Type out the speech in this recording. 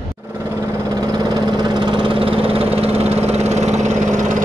(no speech)